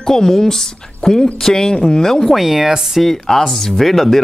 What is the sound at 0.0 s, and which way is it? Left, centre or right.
Speech, centre.